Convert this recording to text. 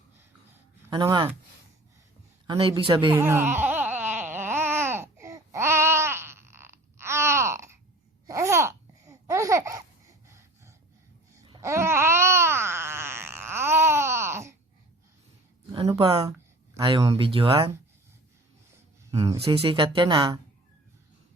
Ano nga? Ano ibig sabihin nun? Ano ba? Ayaw mong videohan? Sisikat ka na.